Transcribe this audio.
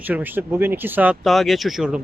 Uçurmuştuk. Bugün 2 saat daha geç uçurdum.